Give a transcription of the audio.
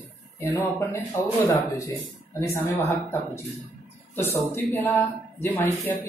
એનો આપણને અવરોધ આપ્યો છે અને સામે વાહકતા પૂછી છે. તો સૌથી પહેલા જે માહિતી આપી.